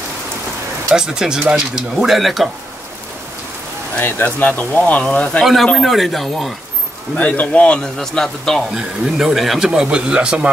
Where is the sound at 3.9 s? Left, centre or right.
Left.